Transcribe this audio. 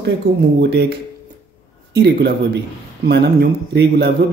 Soppeeku mu wuuteeg irregular verb bi, maanaam ñoom regular verb.